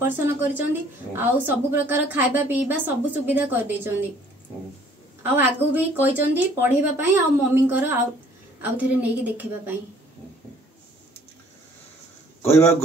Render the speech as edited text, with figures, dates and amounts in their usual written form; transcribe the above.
Operation କରିଛନ୍ତି ଆଉ ସବୁ ପ୍ରକାର ଖାଇବା ପିଇବା ସବୁ ସୁବିଧା କରିଦେଇଛନ୍ତି। ଆଉ ଆଗକୁ ବି କହିଛନ୍ତି ପଢେଇବା ପାଇଁ ଆଉ ମମିଙ୍କର ଆଉ ଥରେ ନେଇକି ଦେଖେଇବା ପାଇଁ। କହିବା।